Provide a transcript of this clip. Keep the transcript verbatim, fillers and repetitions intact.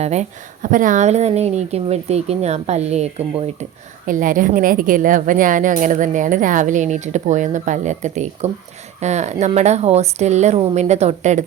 അപ്പോൾ രാവിലെ തന്നെ എണീക്കുമ്പോഴത്തേക്കും ഞാൻ പല്ല് തേക്കും പോയിട്ട്. എല്ലാവരും അങ്ങനെ ആയിരിക്കുമല്ലോ, അപ്പോൾ ഞാനും അങ്ങനെ തന്നെയാണ്. രാവിലെ എണീറ്റിട്ട് പോയൊന്ന് പല്ലൊക്കെ തേക്കും. നമ്മുടെ ഹോസ്റ്റലിലെ റൂമിന്റെ തൊട്ടടുത്ത്.